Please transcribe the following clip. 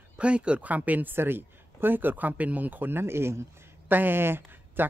เพื่อให้เกิดความเป็นสิริ เพื่อให้เกิดความเป็นมงคลนั่นเอง แต่จาก